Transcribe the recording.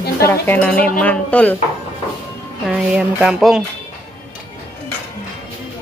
Sragenane mantul. Ayam kampung.